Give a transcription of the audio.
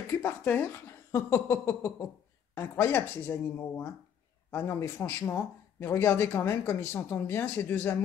Le cul par terre. Incroyable ces animaux, hein. Ah non, mais franchement, mais regardez quand même comme ils s'entendent bien, ces deux amours.